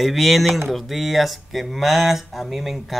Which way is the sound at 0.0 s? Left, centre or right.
Centre.